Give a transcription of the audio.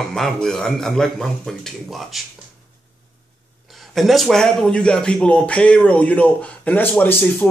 My will. I like my winning team watch. And that's what happened when you got people on payroll, you know, and that's why they say